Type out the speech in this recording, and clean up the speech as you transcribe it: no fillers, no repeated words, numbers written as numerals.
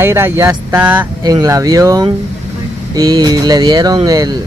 Aira ya está en el avión y le dieron el...